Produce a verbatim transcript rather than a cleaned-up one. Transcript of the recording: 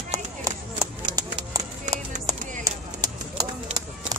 Čia eina su vėliava.